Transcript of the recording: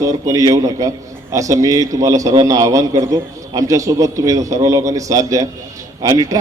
कोणी येऊ नका असं मी तुम्हाला सर्वांना आवाहन करतो. आमच्यासोबत तुम्ही सर्व लोकांनी साथ द्या आणि.